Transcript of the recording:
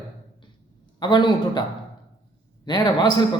அவளும் விட்டுட்டான். நேர வாசல்.